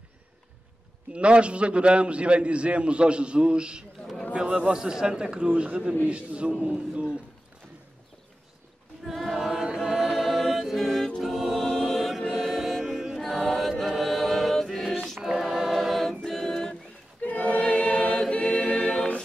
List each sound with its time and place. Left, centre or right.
1.1 s a man's voice: right
9.0 s choir: centre
9.3 s choir: centre
13.2 s choir: centre
16.3 s a sound: centre
17.2 s choir: left
18.4 s a capella: centre